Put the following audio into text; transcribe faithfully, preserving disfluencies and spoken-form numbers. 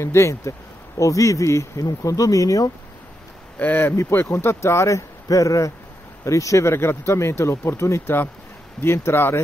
Dipendente o vivi in un condominio, eh, mi puoi contattare per ricevere gratuitamente l'opportunità di entrare.